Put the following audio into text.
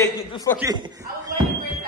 The fuck you?